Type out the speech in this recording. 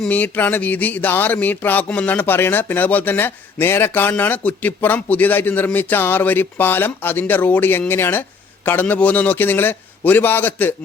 മീറ്ററാണ് വീതി, ഇത് 6 മീറ്റർ ആക്കുമെന്നാണ് പറയുന്നത്. പിന്നെ അതുപോലെ തന്നെ നേരെ കാണുന്നതാണ് കുറ്റിപ്പുറം പുതിയതായിട്ട് നിർമ്മിച്ച 6 വരി പാലം. അതിന്റെ റോഡ് എങ്ങനെയാണ് കടന്നു പോകുന്നത് നോക്കി നിങ്ങൾ. ഒരു ഭാഗത്ത്